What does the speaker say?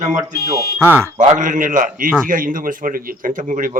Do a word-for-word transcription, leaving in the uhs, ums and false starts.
ಮಾಡ್ತಿದ್ದು. ಹಾ. ಬಾಗಿಲಿರ್ಲಿಲ್ಲ. ಈಚೆಗೆ ಹಿಂದೂ ಮುಸ್ಲಿಂ ಕೆಂಚಮ್ಮನ ಗುಡಿ.